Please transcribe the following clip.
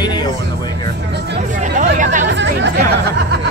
Radio on the way here. Oh yeah, that was green too.